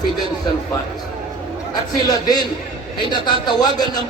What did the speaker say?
Confidential funds. At sila din ay natatawagan ng